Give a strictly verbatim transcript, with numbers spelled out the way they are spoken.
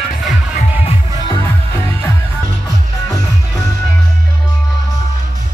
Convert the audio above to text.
(no speech)